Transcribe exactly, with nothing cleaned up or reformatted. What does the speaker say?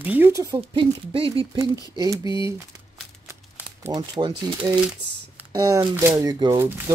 Beautiful pink, baby pink A B one twenty-eight. And there you go.